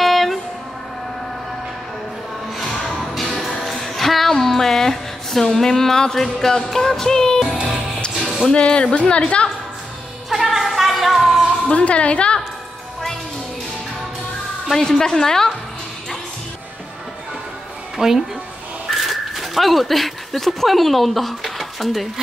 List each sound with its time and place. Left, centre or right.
0.0 s vehicle: centre
3.6 s music: centre
8.5 s a woman's voice: left
10.3 s music: centre
11.7 s a woman's voice: left
14.7 s speech: centre
17.9 s a woman's voice: centre